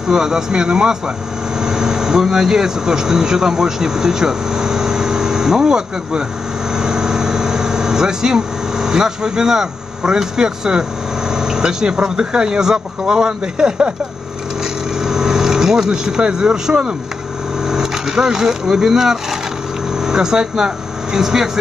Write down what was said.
Туда до смены масла. Будем надеяться, то, что ничего там больше не потечет. Ну вот, как бы, засим наш вебинар про инспекцию, точнее, про вдыхание запаха лаванды можно считать завершенным. И также вебинар касательно инспекции.